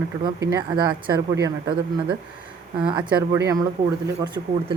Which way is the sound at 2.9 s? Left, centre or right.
Centre.